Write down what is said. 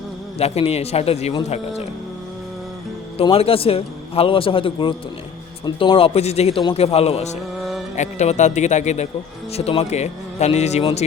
যাকে নিয়ে সারাটা জীবন থাকা যায়। তোমার কাছে ভালোবাসা হয়তো গুরুত্ব নেই, কিন্তু তোমার অপোজিট দেখি তোমাকে ভালোবাসে, একটা বার তার দিকে তাকিয়ে দেখো, সে তোমাকে তার নিজের জীবন।